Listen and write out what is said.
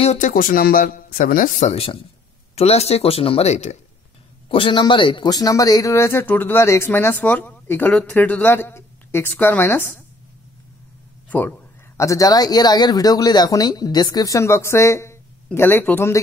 এই হচ্ছে question number 7-এর solution. চলে আসছে কোশ্চেন নাম্বার 8-এ। Question number 8 রয়েছে 2 to the power x minus 4 equal to 3 to the power x square minus 4। আচ্ছা, যারা এর আগের ভিডিওগুলি দেখোনি, ডেসক্রিপশন বক্সে গেলেই প্রথম দিকে।